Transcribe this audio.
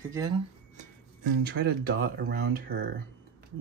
Again, and try to dot around her.